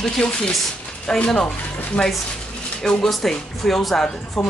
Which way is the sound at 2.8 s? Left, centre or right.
Centre.